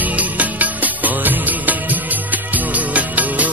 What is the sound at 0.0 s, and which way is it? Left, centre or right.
Music, right.